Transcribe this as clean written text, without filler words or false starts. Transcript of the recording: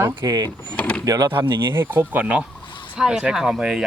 โอเค เดี๋ยวเราทำอย่างนี้ให้ครบก่อนเนาะ ใช่ ใช้ ค่ะ ความพยายาม